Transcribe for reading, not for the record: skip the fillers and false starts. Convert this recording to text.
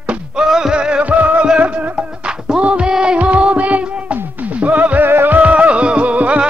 Hobey, hobey. Hobey, hobey.